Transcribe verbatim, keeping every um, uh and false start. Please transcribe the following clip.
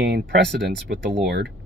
Gain precedence with the Lord.